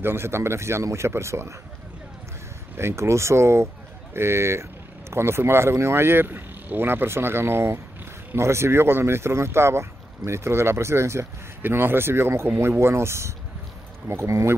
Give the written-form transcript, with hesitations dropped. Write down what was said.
De donde se están beneficiando muchas personas. E incluso cuando fuimos a la reunión ayer, hubo una persona que no recibió cuando el ministro no estaba, el ministro de la presidencia, y no nos recibió como con muy buenos, como con muy